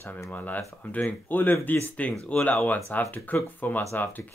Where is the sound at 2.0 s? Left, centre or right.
Left.